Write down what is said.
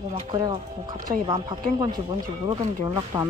막 그래갖고 갑자기 마음 바뀐 건지 뭔지 모르겠는데 연락도 안.